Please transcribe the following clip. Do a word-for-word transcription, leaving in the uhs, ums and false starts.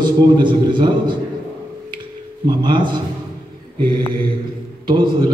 Jóvenes egresados, mamás, eh, todos de la